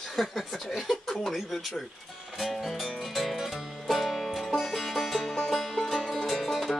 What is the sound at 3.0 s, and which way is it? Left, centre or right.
Music, centre.